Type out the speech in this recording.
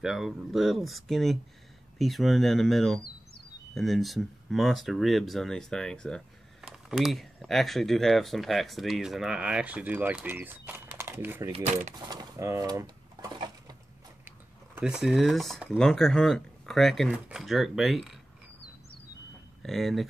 Got a little skinny piece running down the middle, and then some monster ribs on these things. So we actually do have some packs of these, and I actually do like these. These are pretty good. This is Lunkerhunt Kraken Jerkbait, and they